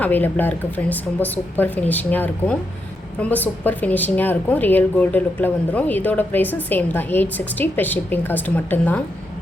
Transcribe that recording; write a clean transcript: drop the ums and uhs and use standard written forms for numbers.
அவைலபிளாக இருக்குது ஃப்ரெண்ட்ஸ். ரொம்ப சூப்பர் ஃபினிஷிங்காக இருக்கும். ரொம்ப சூப்பர் ஃபினிஷிங்காக இருக்கும். ரியல் கோல்டு லுக்கில் வந்துடும். இதோட ப்ரைஸும் சேம் தான், 860 plus shipping cost மட்டும்தான்.